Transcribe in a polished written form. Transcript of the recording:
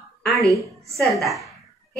आणि सरदार.